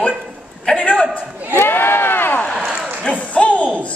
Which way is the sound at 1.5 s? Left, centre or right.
Left.